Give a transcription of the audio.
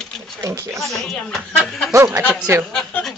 Thank you. Oh, I took two.